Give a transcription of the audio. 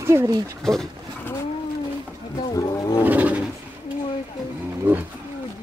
Тигричку. Ой, это ой,